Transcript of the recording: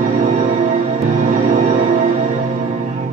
(no speech)